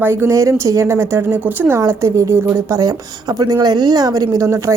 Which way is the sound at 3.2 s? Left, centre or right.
Right.